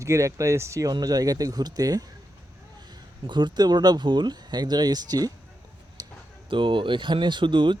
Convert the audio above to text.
আজকের একটা এসছি অন্য জায়গাতে ঘুরতে। ঘুরতে বড়টা ভুল, এক জায়গায় এসছি। তো এখানে শুধু।